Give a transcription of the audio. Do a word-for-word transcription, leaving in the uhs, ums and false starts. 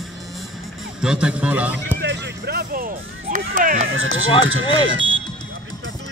Do teqballa. Uderzyć, brawo! Super! No, możecie się uczyć od najlepszych.